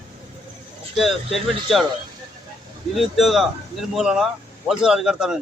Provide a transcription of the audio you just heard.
ఒకే statement ఇచ్చాడు, నిరుద్యోగ నిర్మూలన వలసలు అరికడతానని.